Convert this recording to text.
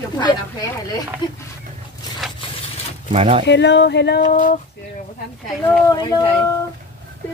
ผ่านเอาแพ้ให้เลย มาหน่อย Hello hello เสือบ่ทันใจ Hello hello.